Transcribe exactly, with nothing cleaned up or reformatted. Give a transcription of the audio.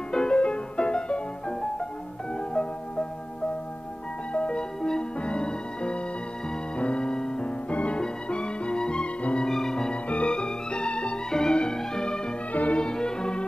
(no speech)